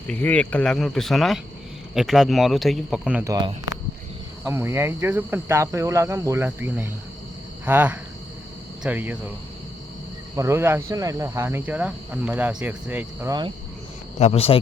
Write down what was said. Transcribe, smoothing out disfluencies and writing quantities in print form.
રહ્યું 1 કલાકનું ટ્યુશન હોય, એટલા જ મોડું થઈ ગયું, પક્કો નહોતો આવ્યો. આ હું આવી ગયો છું, પણ તાપ એવો લાગે ને, બોલાતી નહીં. હા, ચડી ગયો થોડો, પણ રોજ આવશું ને એટલે હા નહીં ચડા અને મજા આવશે એક્સરસાઇઝ કરવાની. તો આપણે.